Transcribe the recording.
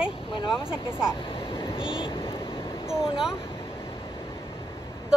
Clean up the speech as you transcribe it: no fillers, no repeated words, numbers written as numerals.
Bueno, vamos a empezar. Y 1,